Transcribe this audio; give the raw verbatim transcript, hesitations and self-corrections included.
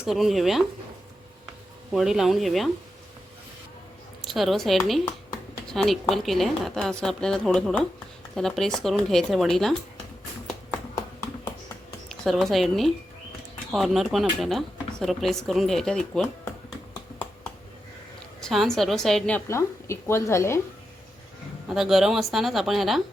करून घेऊया, वडी लावून घेऊया. सर्व साईडनी छान इक्वल केले आहे. आता असं आपल्याला थोडं थोडं त्याला प्रेस करून घ्यायचं आहे वडीला. सर्व साईडनी कॉर्नर पण आपल्याला सर्व प्रेस करून घ्यायच्यात इक्वल. छान सर्व साईडने आपला इक्वल झाले. आता गरम असतानाच आपण ह्याला.